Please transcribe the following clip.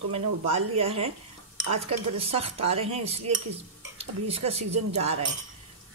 को मैंने उबाल लिया है। आजकल ज़रा सख्त आ रहे हैं इसलिए कि अभी इसका सीज़न जा रहा है।